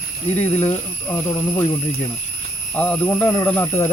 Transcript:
ഈ രീതിയിൽ തുടർന്ന് പോയിക്കൊണ്ടിരിക്കുകയാണ്. അതുകൊണ്ടാണ് ഇവിടെ നാട്ടുകാർ.